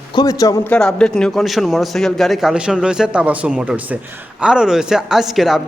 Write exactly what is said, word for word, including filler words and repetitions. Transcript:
খুবই চমৎকার update new condition motorcycle গাড়ি কালেকশন রয়েছে তাবাসসুম মোটরসে। আরও রয়েছে আজকের আপডেট।